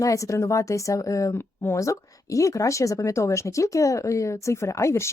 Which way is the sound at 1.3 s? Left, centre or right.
Left.